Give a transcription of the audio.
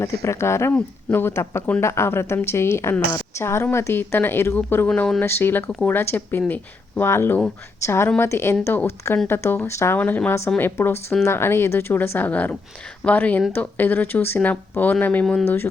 ప్రకారం నువ్వు తప్పకుండా ఆ వ్రతం చెయ్యి అన్నారు. చారుమతి తన ఇరుగు పొరుగున ఉన్న స్త్రీలకు కూడా చెప్పింది. వాళ్ళు చారుమతి ఎంతో ఉత్కంఠతో శ్రావణ మాసం ఎప్పుడు వస్తుందా అని ఎదురు చూడసాగారు. వారు ఎంతో ఎదురుచూసిన పౌర్ణమి ముందు.